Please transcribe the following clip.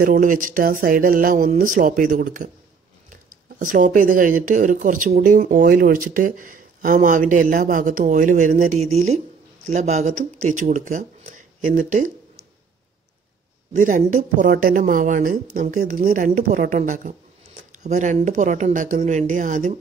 Role വെച്ചിട്ട് ആ സൈഡെല്ലാം ഒന്ന് സ്ലോപ്പ് ചെയ്ത് കൊടുക്കുക. സ്ലോപ്പ് ചെയ്ത് കഴിഞ്ഞിട്ട് ഒരു കുറച്ചും കൂടി ഓയിൽ ഒഴിച്ചിട്ട് ആ മാവിന്റെ എല്ലാ ഭാഗത്തും ഓയിൽ വരുന്ന രീതിയിൽ എല്ലാ ഭാഗത്തും തേച്ച് കൊടുക്കുക. എന്നിട്ട് ഇത് 2 പൊറോട്ടേന്റെ മാവാണ്. നമുക്ക് ഇതിൽ നിന്ന് 2 പൊറോട്ട ഉണ്ടാക്കാം. അപ്പോൾ 2 പൊറോട്ട ഉണ്ടാക്കുന്നതിന് വേണ്ടി ആദ്യം